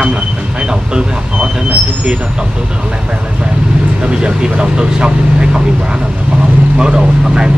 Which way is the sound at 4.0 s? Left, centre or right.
Right.